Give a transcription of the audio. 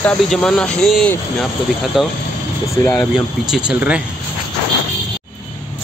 भी ज़माना है, मैं आपको दिखाता हूँ। तो फिलहाल अभी हम पीछे चल रहे हैं।